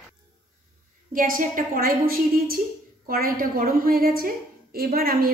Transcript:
গ্যাসে একটা কড়াই বসিয়ে দিয়েছি, কড়াইটা গরম হয়ে গেছে। এবার আমি